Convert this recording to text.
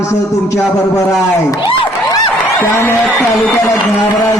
तुमच्या बरोबर आहे, त्यामुळे तालुक्याला घाबरायचं.